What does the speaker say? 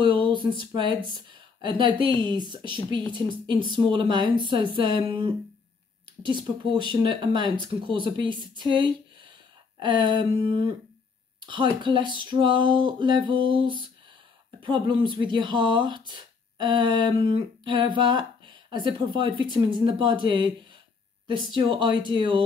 Oils and spreads. Now these should be eaten in small amounts, as disproportionate amounts can cause obesity, high cholesterol levels, problems with your heart. However, as they provide vitamins in the body, they're still ideal.